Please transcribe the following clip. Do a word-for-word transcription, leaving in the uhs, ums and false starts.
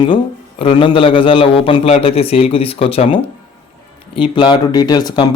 రెండు వందల గజాల ఓపెన్ ప్లాట్ అయితే సేల్కు తీసుకొచ్చాము. ఈ plot details complete.